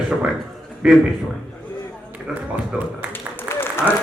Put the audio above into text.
সময়, বিএনপির সময়। এটা হচ্ছে বাস্তবতা।